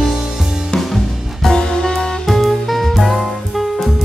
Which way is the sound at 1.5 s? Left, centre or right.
Centre.